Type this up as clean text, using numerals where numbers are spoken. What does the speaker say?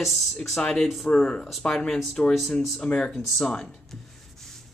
Excited for a Spider-Man story since American Son.